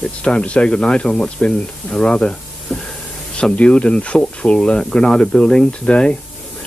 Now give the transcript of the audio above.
It's time to say goodnight on what's been a rather subdued and thoughtful Granada building today.